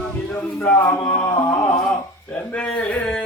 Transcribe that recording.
Rama.